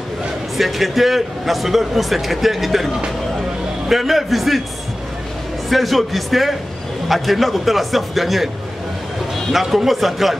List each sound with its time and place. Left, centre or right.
0.6 s a man's voice: centre
3.9 s a man's voice: centre
5.7 s a man's voice: centre
9.5 s a man's voice: centre